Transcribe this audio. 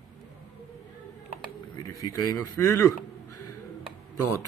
Verifica aí, meu filho. Pronto.